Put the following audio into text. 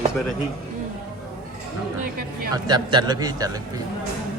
Better heat. เนยกระเทียม เอาจัดจัดเลยพี่จัดเลยพี่.